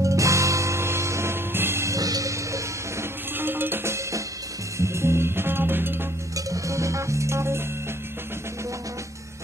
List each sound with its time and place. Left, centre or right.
0.0 s music: right
1.9 s music: right
3.3 s music: right
4.7 s music: right
6.3 s music: right